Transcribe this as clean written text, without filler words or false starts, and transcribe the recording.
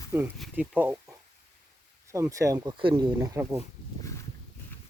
ที่เพาะ ซ่อมแซมก็ขึ้นอยู่นะครับผม